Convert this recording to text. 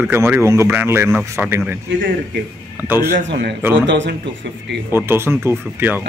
இருக்க மாதிரி உங்கள் பிராண்டில் என்ன ஸ்டார்டிங் ரேஞ்ச்? இது இருக்கு. அதுதான் சொன்னேன், 4250. 4250 ஆகும்.